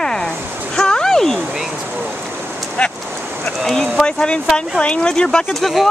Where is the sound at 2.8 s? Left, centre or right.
Left.